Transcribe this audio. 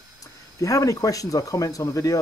If you have any questions or comments on the video,